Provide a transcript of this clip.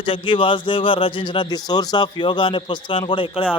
జగ్గి వాసుదేవ్ గారు రచించిన the source of yoga అనే పుస్తకాన్ని కూడా ఇక్కడే.